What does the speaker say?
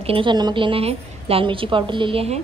के अनुसार नमक लेना है, लाल मिर्ची पाउडर ले लिया है।